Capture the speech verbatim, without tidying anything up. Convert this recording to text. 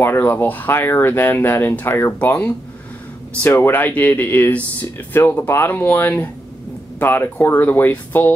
Water level higher than that entire bung. So what I did is fill the bottom one about a quarter of the way full.